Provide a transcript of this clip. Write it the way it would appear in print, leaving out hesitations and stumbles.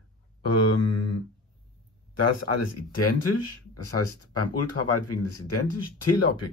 Da ist alles identisch. Das heißt, beim Ultraweitwinkel ist identisch. Teleobjektiv.